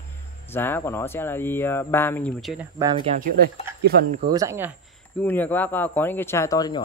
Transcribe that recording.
Giá của nó sẽ là đi 30.000 một chiếc nhé, 30k một chiếc. Đây, cái phần cớ rãnh này, ví dụ như các bác có những cái chai to chai nhỏ.